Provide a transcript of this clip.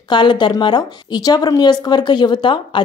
కాళ్ళ ధర్మారావు, ఇచ్చాపురం నియోజకవర్గ యువత.